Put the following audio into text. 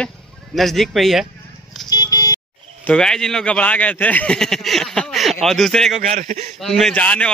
नज़दीक पे ही है। तो गाइस इन लोग घबरा गए थे और दूसरे को घर में जाने।